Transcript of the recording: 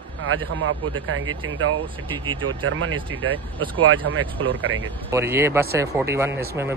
आज हम आपको दिखाएंगे चिंगदाओ सिटी की जो जर्मन स्ट्रीट है उसको आज हम एक्सप्लोर करेंगे। और ये बस है 41, इसमें मैं